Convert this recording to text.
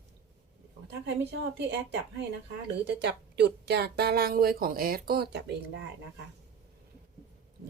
ถ้าใครไม่ชอบที่แอดจับให้นะคะ หรือจะจับจุดจากตารางรวยของแอดก็จับเองได้นะคะ